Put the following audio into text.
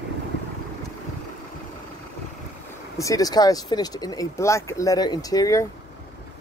You see this car is finished in a black leather interior.